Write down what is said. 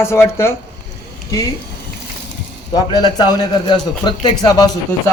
असं वाटतं की तो आपल्याला चावण्याकरता असतो. प्रत्येक साप असतो तो.